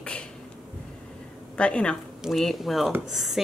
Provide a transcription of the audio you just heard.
But you know, we will see.